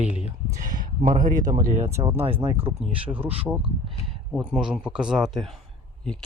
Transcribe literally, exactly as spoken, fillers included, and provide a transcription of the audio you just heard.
Маргарита Мелілія — це одна із найкрупніших грушок. От можемо показати, які.